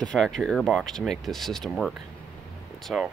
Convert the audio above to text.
The factory airbox to make this system work. So.